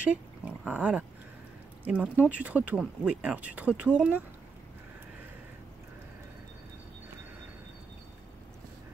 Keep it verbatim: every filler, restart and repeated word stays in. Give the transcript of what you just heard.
Voilà. Et maintenant, tu te retournes. Oui, alors tu te retournes.